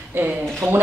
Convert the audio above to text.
Como una